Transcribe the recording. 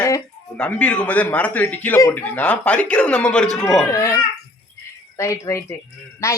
நம்பி இருக்கும்போதே மரத்தை வெட்டி கீழே போட்டுட்டீங்கன்னா பறிக்கிறது நம்ம பறிச்சுக்குவோம். Right right. நான்.